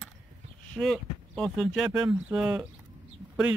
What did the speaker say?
Și o să începem să prindem.